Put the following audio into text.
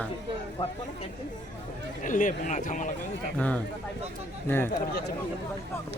লে বোনা ঝামেলা করে। হ্যাঁ, নে।